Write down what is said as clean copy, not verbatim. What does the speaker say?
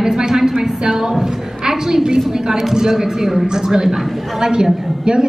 It's my time to myself. I actually recently got into yoga too. That's really fun. I like yoga. Yoga.